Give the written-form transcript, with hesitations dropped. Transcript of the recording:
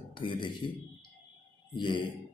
तो ये देखिए, ये।